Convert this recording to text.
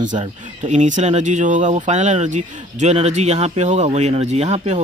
तो initial energy जो होगा वो फाइनल एनर्जी, जो एनर्जी यहाँ पे होगा वही एनर्जी यहाँ पे होगा।